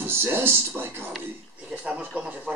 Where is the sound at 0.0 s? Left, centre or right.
Right.